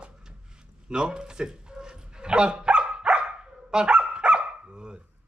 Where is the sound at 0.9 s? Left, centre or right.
Right.